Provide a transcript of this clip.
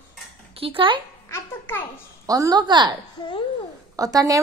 কি খায়? অন্ধকার। অতা।